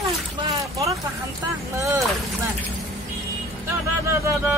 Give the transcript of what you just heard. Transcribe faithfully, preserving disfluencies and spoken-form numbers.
Ba borok kaham ta no na. Do do do do do.